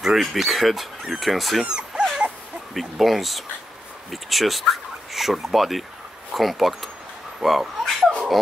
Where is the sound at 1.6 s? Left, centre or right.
Centre.